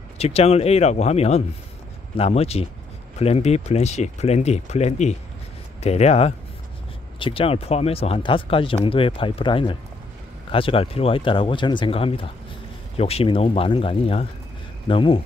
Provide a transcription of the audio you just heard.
직장을 A라고 하면 나머지 plan B, plan C, plan D, plan E 대략 직장을 포함해서 한 5가지 정도의 파이프라인을 가져갈 필요가 있다라고 저는 생각합니다. 욕심이 너무 많은 거 아니냐? 너무.